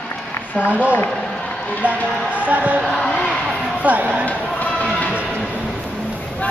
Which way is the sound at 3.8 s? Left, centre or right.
Right.